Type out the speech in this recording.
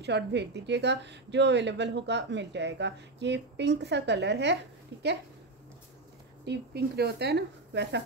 Shot भेज दीजिएगा, जो अवेलेबल होगा मिल जाएगा। ये पिंक सा कलर है, ठीक है, डीप पिंक जो होता है ना वैसा।